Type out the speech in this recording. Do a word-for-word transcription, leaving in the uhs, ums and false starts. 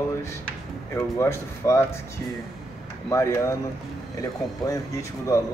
Eu gosto do fato que o Mariano, ele acompanha o ritmo do aluno.